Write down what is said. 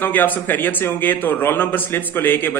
कि आप सब खैरियत से होंगे। तो roll number slips को लेके।